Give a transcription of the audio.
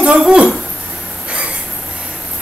头部。